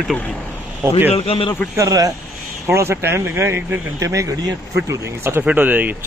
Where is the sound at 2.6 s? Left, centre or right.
Right.